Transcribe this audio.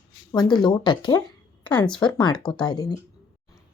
ಒಂದು ಲೋಟಕ್ಕೆ ಟ್ರಾನ್ಸ್ಫರ್ ಮಾಡ್ಕೋತಾ ಇದ್ದೀನಿ.